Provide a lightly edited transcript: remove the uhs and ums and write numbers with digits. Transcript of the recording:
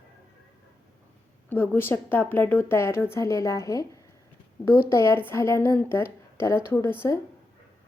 बघू शकता, आपला डो तयार झालेला आहे. डो तयार झाल्यानंतर त्याला थोडंसं